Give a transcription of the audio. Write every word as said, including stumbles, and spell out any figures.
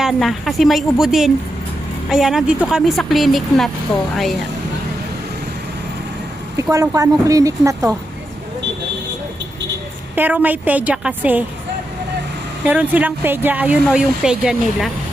Na, kasi may ubo din. Ayan, nandito kami sa clinic na to. Ayan. Hindi ko alam kung anong clinic na to. Pero may pedya kasi. Meron silang pedya. Ayun o, yung pedya nila.